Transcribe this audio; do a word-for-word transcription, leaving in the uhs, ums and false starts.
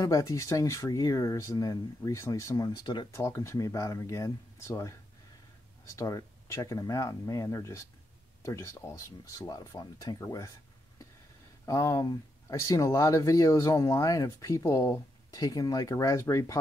About these things for years, and then recently someone started talking to me about them again, so I started checking them out, and man, they're just they're just awesome. It's a lot of fun to tinker with. Um, I've seen a lot of videos online of people taking like a Raspberry Pi.